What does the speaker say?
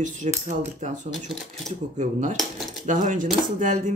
Bir süre kaldıktan sonra çok kötü kokuyor bunlar. Daha önce nasıl deldiğimi